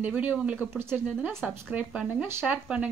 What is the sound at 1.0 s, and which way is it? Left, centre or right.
Speech, centre.